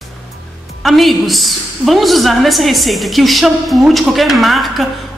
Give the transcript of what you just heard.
Amigos, vamos usar nessa receita aqui o shampoo de qualquer marca.